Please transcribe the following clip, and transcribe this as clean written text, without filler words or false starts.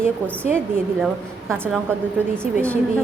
কষিয়ে দিয়ে দিলাম। কাঁচা লঙ্কা দুটো দিয়েছি, বেশি দিয়ে।